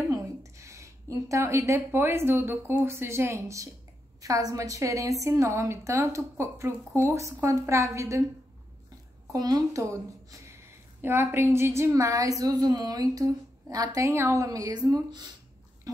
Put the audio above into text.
Muito. Então, e depois do curso, gente, faz uma diferença enorme, tanto para o curso quanto para a vida como um todo. Eu aprendi demais, uso muito, até em aula mesmo.